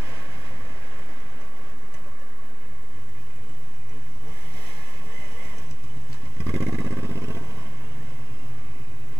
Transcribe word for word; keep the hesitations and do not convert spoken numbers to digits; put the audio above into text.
(no speech)